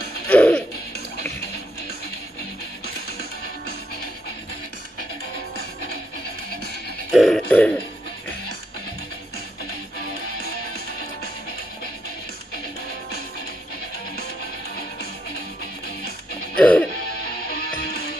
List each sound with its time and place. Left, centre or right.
0.3 s music: centre
7.1 s music: centre
16.5 s music: centre
17.6 s music: left